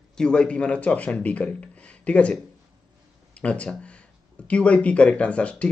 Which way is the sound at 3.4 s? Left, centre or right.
Centre.